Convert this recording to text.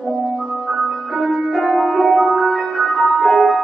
(no speech)